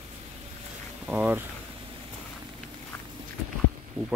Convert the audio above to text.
और ऊपर।